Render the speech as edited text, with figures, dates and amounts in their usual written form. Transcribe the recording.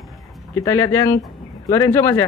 Kita lihat yang Lorenzo Mas ya.